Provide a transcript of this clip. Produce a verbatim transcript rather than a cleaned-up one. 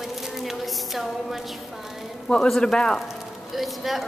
With you, and it was so much fun. What was it about? It was about